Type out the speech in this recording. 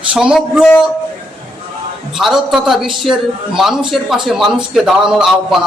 সমগ্র ভারত তথা বিশ্বের মানুষের পাশে মানুষকে দাঁড়ানোর আহ্বান।